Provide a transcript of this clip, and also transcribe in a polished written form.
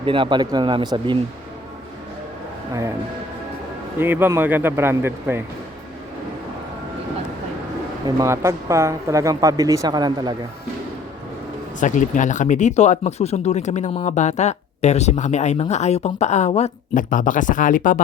Binabalik na namin sa bin. Ayan. Yung iba maganda, branded pa eh. May mga tag pa. Talagang pabilisan ka lang talaga. Saglit nga lang kami dito at magsusundo rin kami ng mga bata. Pero si Mami ay mga ayaw pang paawat. Nagbabaka sakali pa.